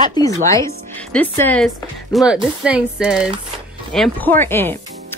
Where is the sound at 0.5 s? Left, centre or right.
Centre.